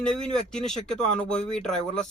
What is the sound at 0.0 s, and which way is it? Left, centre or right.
Speech, centre.